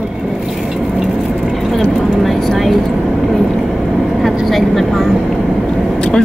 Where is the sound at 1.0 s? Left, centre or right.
Centre.